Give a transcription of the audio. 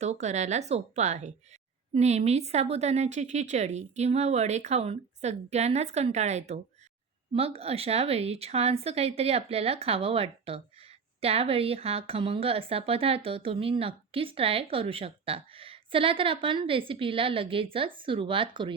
तो करायला सोपा आहे. नेहमीच साबुदाण्याची खिचडी किंवा वडे खाऊन सगळ्यांनाच कंटाळा येतो. मग अशा वेळी छानसं काहीतरी आपल्याला खावं वाटतं. त्यावेळी हा खमंग असा पदार्थ तुम्ही नक्कीच ट्राय करू शकता. चला तर आपण रेसिपीला लगेचच सुरुवात करूया.